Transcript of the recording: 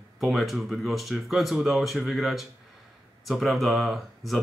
Po meczu w Bydgoszczy w końcu udało się wygrać. Co prawda za